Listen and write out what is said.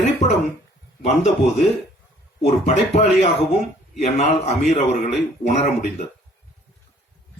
திரைப்படம் வந்தபோது ஒரு படைப்பாளியாகவும் என்னால் அமீர் அவர்களை உணர முடிந்தது.